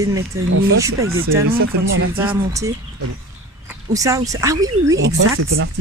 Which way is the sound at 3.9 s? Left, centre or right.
Centre.